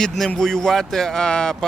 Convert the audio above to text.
Бідним воювати, а